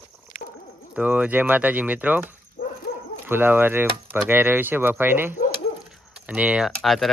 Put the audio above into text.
તો જય માતાજી મિત્રો, ફુલાવર ભગાઈ રહ્યું છે બફાઈને અને આ તરફ.